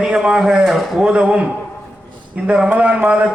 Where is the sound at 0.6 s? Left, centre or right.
Centre.